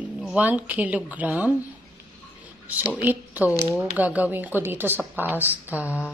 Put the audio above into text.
1 kilogram. So, ito, gagawin ko dito sa pasta.